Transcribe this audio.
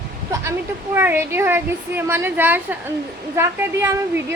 তো আমি তো পুরো রেডি হয়ে গেছি, মানে যাকে দিয়ে আমি ভিডিও।